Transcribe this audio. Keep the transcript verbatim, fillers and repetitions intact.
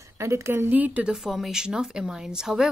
and it can lead to the formation of amines. However,